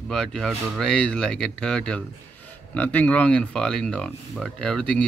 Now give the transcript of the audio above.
But you have to raise like a turtle. Nothing wrong in falling down, but everything.